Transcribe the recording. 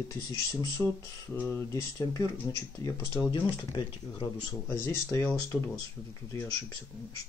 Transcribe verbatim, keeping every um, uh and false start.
тысяча семьсот, десять ампер, значит, я поставил девяносто пять градусов, а здесь стояло сто двадцать. Вот тут я ошибся, конечно.